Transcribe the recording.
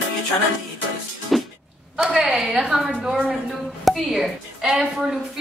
Oké, dan gaan we door met look 4. En voor look